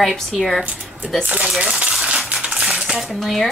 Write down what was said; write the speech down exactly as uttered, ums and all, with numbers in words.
Stripes here for this layer. And the second layer.